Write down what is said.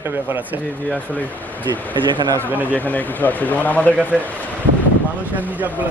একটা ব্যাপার আছে। জি জি আসলে। জি, এই যে এখানে আসবেন, এই যে এখানে কিছু আছে, যেমন আমাদের কাছে মালয়েশিয়ান হিজাবগুলো।